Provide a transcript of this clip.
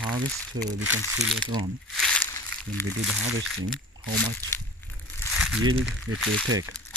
Harvest, we can see later on when we do the harvesting how much yield it will take.